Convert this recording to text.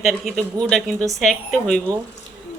আর কি। তো গুড়টা কিন্তু সেকতে হইব।